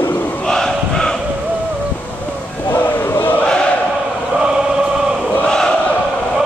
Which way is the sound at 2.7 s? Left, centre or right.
Left.